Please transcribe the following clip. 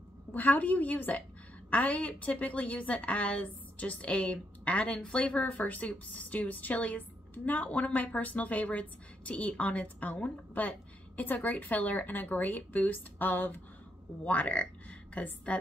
How do you use it? I typically use it as just a add-in flavor for soups, stews, chilies. Not one of my personal favorites to eat on its own, but it's a great filler and a great boost of water because